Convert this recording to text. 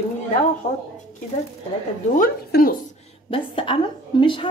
الجميل ده، واحط كده الثلاثة دول في النص، بس أنا مش.